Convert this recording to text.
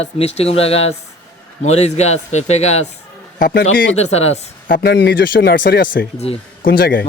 মিষ্টি কুমড়া গাছ, মরিচ গাছ, পেঁপে গাছ, আপনার কি চারা আছে। আপনার নিজস্ব নার্সারি আছে? জি। কোন জায়গায়?